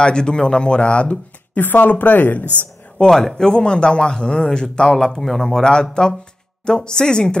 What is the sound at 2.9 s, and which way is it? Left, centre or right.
Speech, centre.